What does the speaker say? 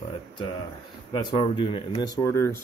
But that's why we're doing it in this order.